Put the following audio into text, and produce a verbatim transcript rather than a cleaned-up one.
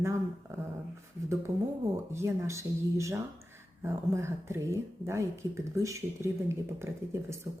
Нам в допомогу є наша їжа омега три, да, які підвищують рівень ліпопротеїдів високої.